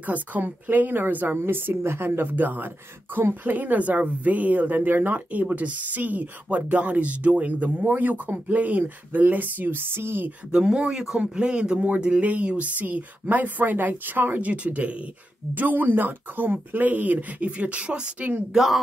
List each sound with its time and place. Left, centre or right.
0.0 s speech: right
10.5 s speech: centre; by 14.4 s right
14.4 s speech: right
18.5 s speech: centre